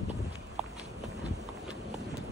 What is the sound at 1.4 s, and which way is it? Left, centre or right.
Clip-clop, centre.